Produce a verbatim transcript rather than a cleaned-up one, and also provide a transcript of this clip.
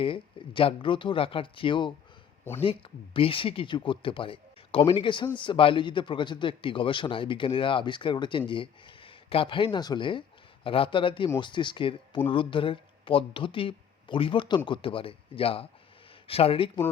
জাগ্রত রাখার চেয়েও অনেক বেশি কিছু করতে পারে। কমিউনিকেশনস বায়োলজিতে প্রকাশিত একটি গবেষণায় বিজ্ঞানীরা আবিষ্কার করেছেন যে ক্যাফাইন আসলে রাতারাতি মস্তিষ্কের পুনরুদ্ধারের পদ্ধতি পরিবর্তন করতে পারে, যা শারীরিক।